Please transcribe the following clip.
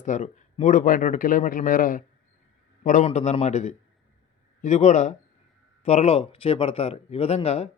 3.2 కిలోమీటర్ల మేర పొడవు ఉంటుందన్నమాట. ఇది కూడా త్వరలో చేపడతారు. ఈ విధంగా.